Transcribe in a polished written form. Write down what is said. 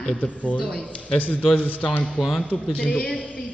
E depois, Dois. Esses dois estão em quanto? Pedindo. 3.